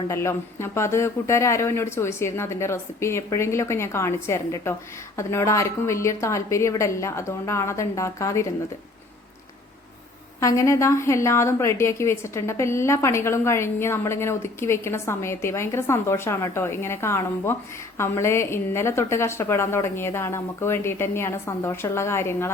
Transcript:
ഉണ്ടല്ലോ. അപ്പോൾ അത് കൂട്ടുകാരാരോ എന്നോട് ചോദിച്ചിരുന്നു അതിന്റെ റെസിപ്പി എപ്പോഴെങ്കിലുമൊക്കെ ഞാൻ കാണിച്ചു തരണ്ട് കേട്ടോ. അതിനോട് ആർക്കും വലിയൊരു താല്പര്യം ഇവിടെ ഇല്ല, അതുകൊണ്ടാണ് അത് ഉണ്ടാക്കാതിരുന്നത്. അങ്ങനെ ഇതാ എല്ലാതും റെഡിയാക്കി വെച്ചിട്ടുണ്ട്. അപ്പോൾ എല്ലാ പണികളും കഴിഞ്ഞ് നമ്മളിങ്ങനെ ഒതുക്കി വെക്കുന്ന സമയത്ത് ഭയങ്കര സന്തോഷമാണ് കേട്ടോ ഇങ്ങനെ കാണുമ്പോൾ. നമ്മൾ ഇന്നലെ തൊട്ട് കഷ്ടപ്പെടാൻ തുടങ്ങിയതാണ്, നമുക്ക് വേണ്ടിയിട്ട് തന്നെയാണ് സന്തോഷമുള്ള കാര്യങ്ങൾ.